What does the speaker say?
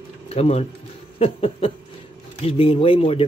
Come on. He's being way more difficult.